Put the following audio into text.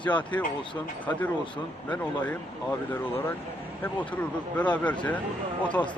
Necati olsun, Kadir olsun, ben olayım abiler olarak hep otururduk beraberce. O.